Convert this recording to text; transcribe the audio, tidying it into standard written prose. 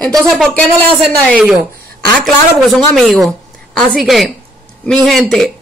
Entonces, ¿por qué no le hacen nada a ellos? Ah, claro, porque son amigos. Así que, mi gente,